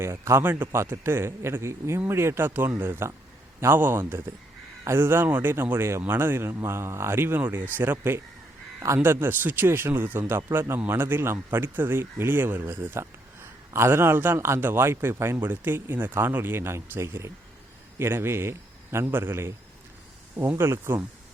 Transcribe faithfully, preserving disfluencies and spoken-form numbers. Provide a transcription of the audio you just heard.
Comment பார்த்துட்டு எனக்கு இம்மிடியேட்டாக தோணுனது தான் ஞாபகம் வந்தது. அதுதான் உடைய நம்முடைய மனதின் அறிவினுடைய சிறப்பே. அந்தந்த சுச்சுவேஷனுக்கு தகுந்தாப்புல நம் மனதில் நாம் படித்ததை வெளியே வருவது தான். அதனால்தான் அந்த வாய்ப்பை பயன்படுத்தி இந்த காணொலியை நான் செய்கிறேன். எனவே நண்பர்களே, உங்களுக்கும்.